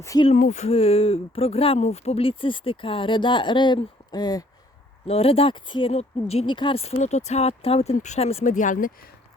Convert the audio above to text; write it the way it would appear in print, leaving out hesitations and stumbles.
Filmów, programów, publicystyka, redakcje, no, dziennikarstwo, no to cały ten przemysł medialny.